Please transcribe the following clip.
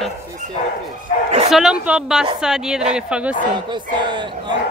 Sì, ho ripreso. Solo un po' bassa dietro che fa così. Questo è.